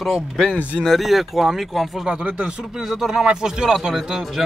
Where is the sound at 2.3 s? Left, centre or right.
Right.